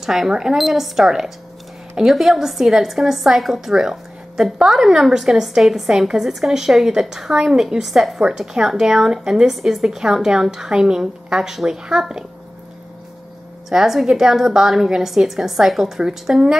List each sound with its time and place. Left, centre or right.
0.0 s speech: centre
0.6 s speech: centre
13.7 s speech: centre
16.0 s speech: centre